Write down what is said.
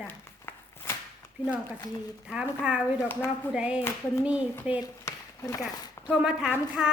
พี่น้องก็สิถามข่าวอยู่ดอกเนาะผู้ใดเพิ่นมีเฟซเพิ่นก็โทรมาถามข่าว